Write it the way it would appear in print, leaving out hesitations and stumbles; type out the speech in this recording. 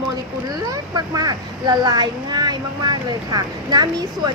มเลกุลเล็กมากๆ ละลายง่ายมากๆเลยค่ะนะมีส่วน